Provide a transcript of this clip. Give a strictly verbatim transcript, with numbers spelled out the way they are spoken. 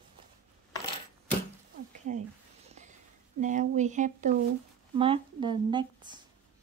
Okay, now we have to mark the next.